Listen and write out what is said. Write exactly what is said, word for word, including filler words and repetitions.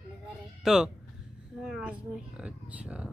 तो अच्छा।